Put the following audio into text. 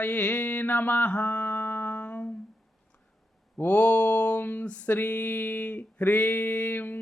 నమః. ఓం శ్రీ హ్రీం.